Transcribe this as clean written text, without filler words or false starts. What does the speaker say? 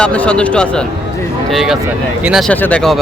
আপনি সন্তুষ্ট আছেন? ঠিক আছে, কেনার শেষে দেখা হবে।